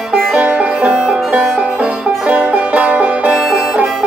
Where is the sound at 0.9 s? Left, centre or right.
Centre.